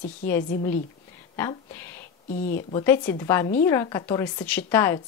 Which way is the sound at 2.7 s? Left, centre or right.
Centre.